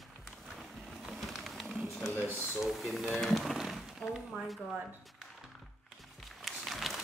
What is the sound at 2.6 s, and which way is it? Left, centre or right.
Speech, centre.